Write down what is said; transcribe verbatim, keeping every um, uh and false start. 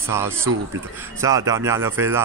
Subito, sa Damiano Fela.